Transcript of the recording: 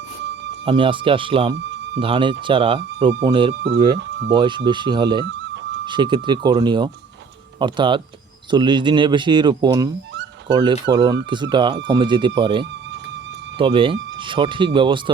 আমি আজকে আসলাম ধানের চারা রোপণের পূর্বে বয়স বেশি হলে সেক্ষেত্রে করণীয়, অর্থাৎ 40 দিনের বেশি রোপণ করলে ফলন কিছুটা কমে যেতে পারে। তবে সঠিক ব্যবস্থা।